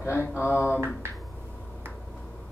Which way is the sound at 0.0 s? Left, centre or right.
Left.